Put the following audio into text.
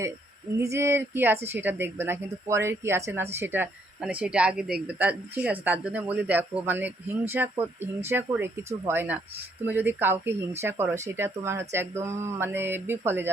নিজের কি আছে সেটা দেখবে না, কিন্তু পরের কি আছে না আছে সেটা মানে সেটা আগে দেখবে। তা ঠিক আছে, তার জন্য বলি দেখো, মানে হিংসা হিংসা করে কিছু হয় না। তুমি যদি কাউকে হিংসা করো সেটা তোমার হচ্ছে একদম মানে বিফলে যাবে।